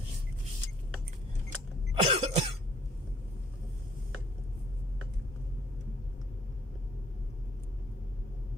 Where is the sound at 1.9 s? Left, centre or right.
Right.